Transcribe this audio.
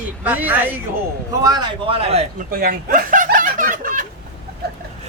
นี่ไงโอ้โห เพราะว่าอะไรเพราะว่าอะไร มันเปลือง